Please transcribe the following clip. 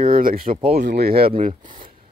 Here they supposedly had me.